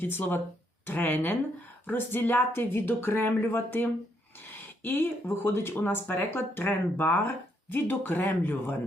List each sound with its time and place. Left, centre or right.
0.0 s speech: left
4.5 s a sound: left
5.3 s speech: left